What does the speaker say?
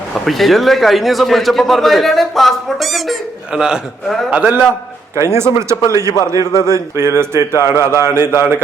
അപ്പൊ ഈയല്ലേ കഴിഞ്ഞ ദിവസം വിളിച്ചപ്പോ പറഞ്ഞത്? പാസ്പോർട്ടൊക്കെ ഉണ്ട്. അതല്ല, കഴിഞ്ഞ ദിവസം വിളിച്ചപ്പല്ലേ ഈ പറഞ്ഞിരുന്നത് റിയൽ എസ്റ്റേറ്റ് ആണ്, അതാണ് ഇതാണ്.